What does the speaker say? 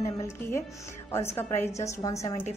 ml की है और इसका प्राइस जस्ट 175।